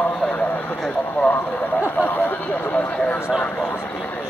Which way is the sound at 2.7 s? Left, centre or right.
Left.